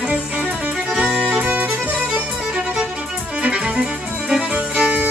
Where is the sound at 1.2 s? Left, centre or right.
Right.